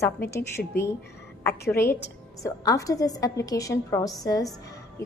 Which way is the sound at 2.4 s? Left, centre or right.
Centre.